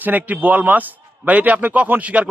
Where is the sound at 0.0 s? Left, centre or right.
Right.